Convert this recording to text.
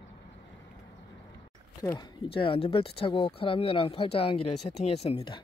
자, 이제 안전벨트 차고 카라비너랑 팔짱기를 세팅했습니다.